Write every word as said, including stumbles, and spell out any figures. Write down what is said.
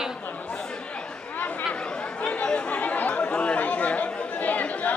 ફૂલડી છે.